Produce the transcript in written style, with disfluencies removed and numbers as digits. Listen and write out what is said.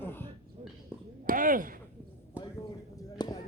에이.